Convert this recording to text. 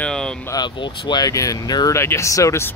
am a Volkswagen nerd, I guess, so to speak.